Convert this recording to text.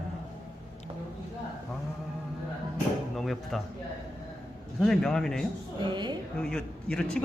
아, 너무 예쁘다. 선생님 명함이네요? 네. 이거 찍어.